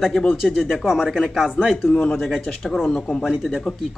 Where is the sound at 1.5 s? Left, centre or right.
Centre.